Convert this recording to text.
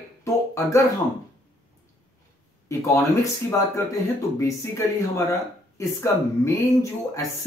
तो अगर हम इकोनॉमिक्स की बात करते हैं तो बेसिकली हमारा इसका मेन जो